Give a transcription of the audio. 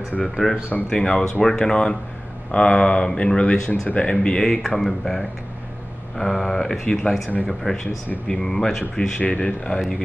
To the thrift, something I was working on in relation to the NBA coming back. If you'd like to make a purchase, it'd be much appreciated. You